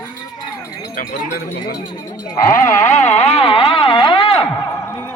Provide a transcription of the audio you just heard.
ఆ, ఆ, ఆ, ఆ, ఆ.